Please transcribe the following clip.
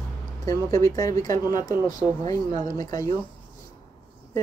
Tenemos que evitar el bicarbonato en los ojos. Ay, madre, me cayó.